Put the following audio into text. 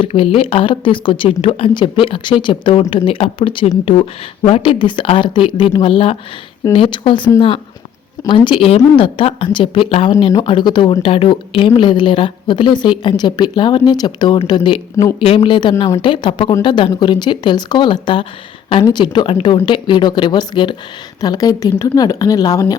వెళ్ళి ఆరతి తీసుకో చింటూ అని చెప్పి అక్షయ్ చెప్తూ ఉంటుంది. అప్పుడు చింటూ, what is this ఆరతి, దీనివల్ల నేర్చుకోవాల్సిన మంచి ఏముందత్తా అని చెప్పి లావణ్యను అడుగుతూ ఉంటాడు. ఏం లేదులేరా వదిలేసేయ్ అని చెప్పి లావణ్య చెప్తూ ఉంటుంది. నువ్వు ఏం లేదన్నావంటే తప్పకుండా దాని గురించి తెలుసుకోవాలత్తా అని చింటూ అంటూ ఉంటే వీడు ఒక రివర్స్ గేర్ తలకాయ తింటున్నాడు అని లావణ్య.